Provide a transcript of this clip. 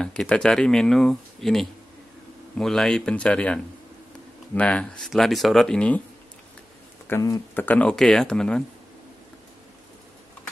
Kita cari menu ini, mulai pencarian. Nah, setelah disorot ini, tekan OK ya teman-teman.